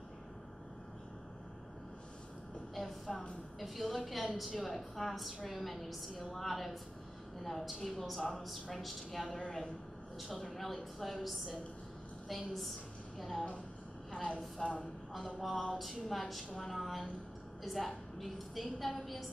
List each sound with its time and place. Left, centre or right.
2.7 s a woman's voice: centre
8.3 s a woman's voice: centre
12.3 s a woman's voice: centre
14.2 s a woman's voice: left
15.1 s a woman's voice: centre